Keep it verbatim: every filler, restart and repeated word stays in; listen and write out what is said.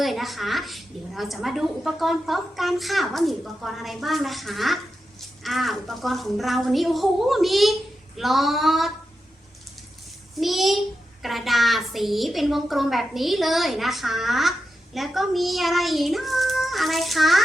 ยนะคะ เดี๋ยวเราจะมาดูอุปกรณ์พร้อมกันค่ะว่ามีอุปกรณ์อะไรบ้างนะคะ อ่าอุปกรณ์ของเราวันนี้โอ้โหมีหลอด มีกระดาษสีเป็นวงกลมแบบนี้เลยนะคะ แล้วก็มีอะไรอีกนะอะไรคะ